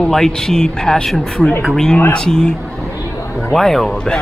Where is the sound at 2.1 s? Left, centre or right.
Centre.